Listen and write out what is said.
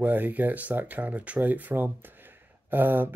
Where he gets that kind of trait from.